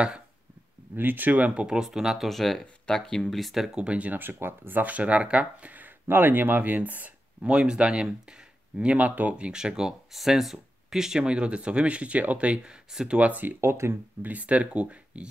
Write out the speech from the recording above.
Liczyłem po prostu na to, że w takim blisterku będzie na przykład zawsze rarka, no ale nie ma, więc moim zdaniem nie ma to większego sensu. Piszcie, moi drodzy, co wy myślicie o tej sytuacji, o tym blisterku.